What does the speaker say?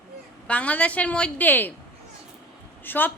বাংলাদেশের মধ্যে সব।